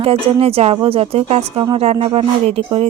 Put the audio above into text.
তার জন্য যাবো, যতই কাজকর্ম রান্না বান্না রেডি করে।